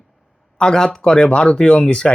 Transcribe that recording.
আঘাত করে ভারতীয় মিসাইল।